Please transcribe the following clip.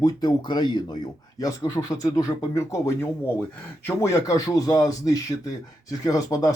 Будьте Україною. Я скажу, що це дуже помірковані умови. Чому я кажу за знищити сільське господарство?